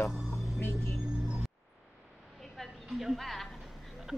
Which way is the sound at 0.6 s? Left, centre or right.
Left.